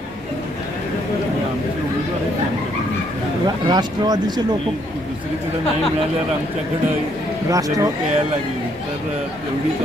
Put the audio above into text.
आणि आमचे उमेदवार आहेत ना आमच्याकडे. राष्ट्रवादीचे लोक दुसरीकडे नाही मिळाल्यावर आमच्याकडं लोक यायला लागली तर तेवढीच.